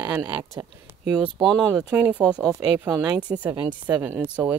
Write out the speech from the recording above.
And actor. He was born on the 24th of April 1977 in Soweto.